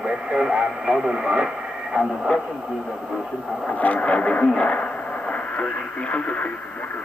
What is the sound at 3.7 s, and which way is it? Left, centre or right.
Speech, left.